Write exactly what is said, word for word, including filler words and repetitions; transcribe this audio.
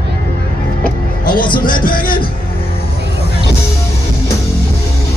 I want some headbanging.